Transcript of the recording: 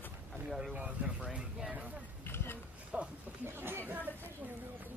I knew everyone was gonna bring a camera.